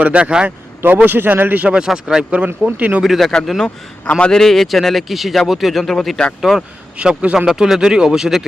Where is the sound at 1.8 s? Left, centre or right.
Centre.